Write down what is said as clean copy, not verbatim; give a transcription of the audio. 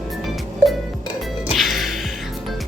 (no speech)